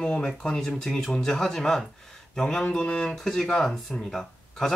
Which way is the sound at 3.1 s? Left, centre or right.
Centre.